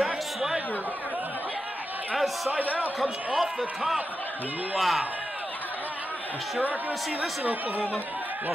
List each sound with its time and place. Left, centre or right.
0.0 s chatter: centre
2.1 s a man's voice: centre